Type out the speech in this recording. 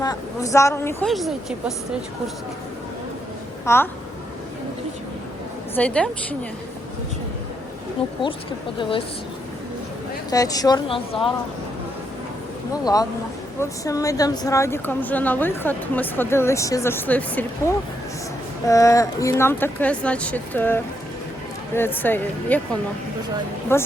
В Зару не хочеш зайти посмотреть куртки? А? Зайдемо чи ні? Ну, куртки подивитися. Та чорна Зара. Ну ладно. В общем, ми йдемо з Градіком вже на выход. Ми сходили ще, зайшли в Сільпо. І нам таке, значить, це, як воно? Бажання.